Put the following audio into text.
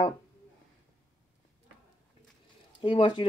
He wants you to.